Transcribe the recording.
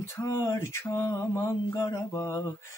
تارکامان قاراباغ.